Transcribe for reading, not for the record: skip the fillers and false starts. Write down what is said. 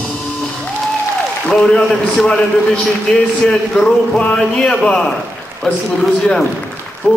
Лауреаты фестиваля 2010, группа «Небо». Спасибо, друзья.